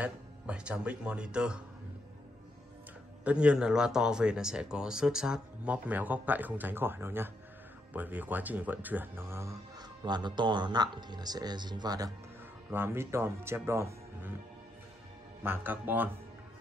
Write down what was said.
700X monitor. Tất nhiên là loa to về nó sẽ có xớt sát, móp méo góc cạnh không tránh khỏi đâu nhá. Bởi vì quá trình vận chuyển nó, loa nó to nó nặng thì nó sẽ dính va đập. Loa mid dome, chép dome, màng carbon.